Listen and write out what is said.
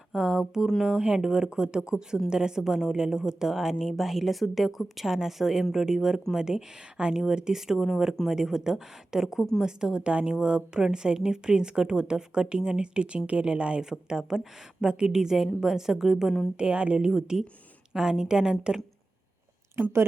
पूर्ण हँडवर्क होतं, खूप सुंदर असं बनवलेलं होतं आणि बाहीलासुद्धा खूप छान असं एम्ब्रॉयडरी वर्कमध्ये आणि वरती स्टोन वर्कमध्ये होतं. तर खूप मस्त होतं आणि व फ्रंट साईडने प्रिन्स कट होतं, कटिंग आणि स्टिचिंग केलेलं आहे फक्त आपण, बाकी डिझाईन सगळी बनवून ते आलेली होती. आणि त्यानंतर परत.